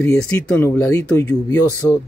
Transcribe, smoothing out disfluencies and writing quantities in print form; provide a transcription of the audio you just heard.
Friecito, nubladito y lluvioso.